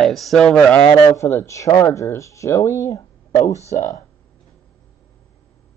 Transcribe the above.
Silver auto for the Chargers, Joey Bosa.